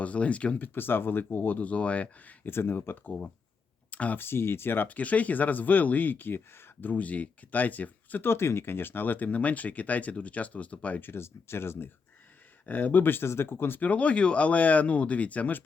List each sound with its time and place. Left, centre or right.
0.0 s speech: left
0.7 s speech: left
2.5 s speech: left
3.9 s speech: left
4.2 s speech: left
4.9 s speech: left
8.2 s speech: left
11.0 s speech: left
12.6 s speech: left
13.8 s speech: left